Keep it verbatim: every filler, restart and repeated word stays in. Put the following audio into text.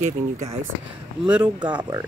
Giving you guys. Little Gobbler.